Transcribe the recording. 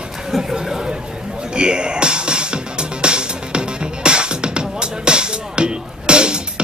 Yeah.